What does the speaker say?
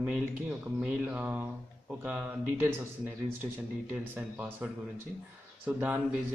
మెయిల్కి ఒక మెయిల్ ఒక డీటెయిల్స్ వస్తున్నాయి, registration details and password గురించి. సో దాని బేస్.